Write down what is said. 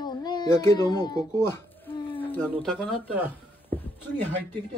やけども、ここは高なったら次入ってきて。